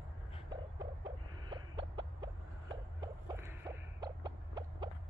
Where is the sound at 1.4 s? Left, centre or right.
Centre.